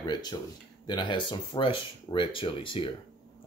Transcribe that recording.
Red chili. Then I have some fresh red chilies here.